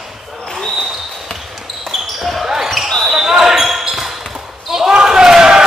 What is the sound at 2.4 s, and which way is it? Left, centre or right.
Basketball bounce, centre.